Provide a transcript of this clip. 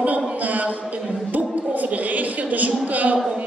Om naar een boek over de regio te zoeken, om